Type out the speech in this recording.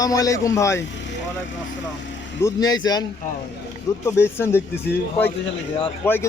আসসালামু আলাইকুম ভাই। ওয়ালাইকুম আসসালাম। দুধ নিয়ে আইছেন? হ্যাঁ। দুধ তো বেচছেন দেখতেছি। কয় কেজি?